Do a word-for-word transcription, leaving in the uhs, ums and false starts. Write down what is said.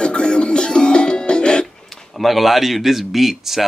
I'm not gonna lie to you, this beat sounds